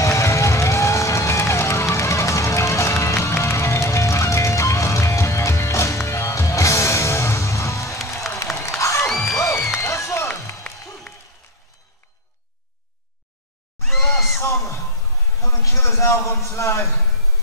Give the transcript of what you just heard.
Whoa, that's one. The last song from the Killers album tonight.